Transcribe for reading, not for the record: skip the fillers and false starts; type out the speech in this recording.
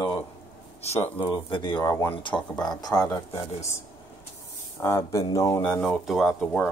Short little video, I want to talk about a product that has been known, I know, throughout the world.